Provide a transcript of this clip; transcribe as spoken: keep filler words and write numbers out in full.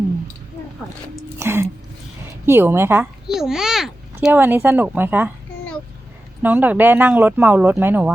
หิวไหมคะ หิวมาก เที่ยววันนี้สนุกไหมคะ สนุก น้องดักแด้นั่งรถเมารถไหมหนูวะ?